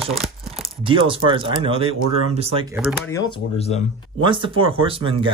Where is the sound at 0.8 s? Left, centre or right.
Centre.